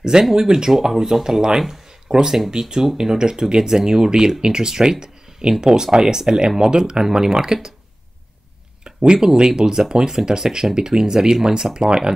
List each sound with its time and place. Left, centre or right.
0.0 s speech: centre
8.8 s speech: centre